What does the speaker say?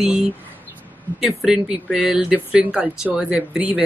See different people, different cultures everywhere.